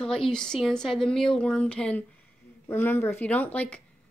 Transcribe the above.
To let you see inside the mealworm tin. Remember, if you don't like